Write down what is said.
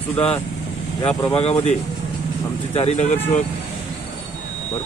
सुद्धा या प्रभागामध्ये आमचे चारी नगरसेवक.